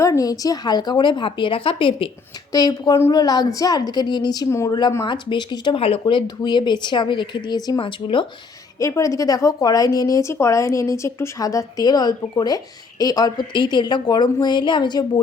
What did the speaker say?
নিয়েছি হালকা করে ভাপিয়ে রাখা পেঁপে। তো এই উপকরণগুলো লাগছে। আর এদিকে নিয়ে নিয়েছি মৌরলা মাছ, বেশ কিছুটা ভালো করে ধুয়ে বেছে আমি রেখে দিয়েছি মাছগুলো। এরপর এদিকে দেখো কড়াই নিয়ে নিয়েছি, কড়াইয়ে নিয়ে নিয়েছি একটু সাদা তেল অল্প করে। এই তেলটা গরম হয়ে এলে আমি যে